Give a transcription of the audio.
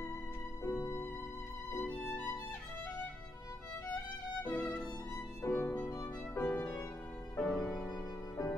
(no speech)